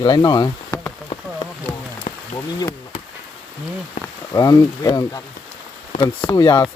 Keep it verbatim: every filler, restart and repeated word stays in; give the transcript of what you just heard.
Lấy nó บ่มียุง นี่ กันกันสู้ยา。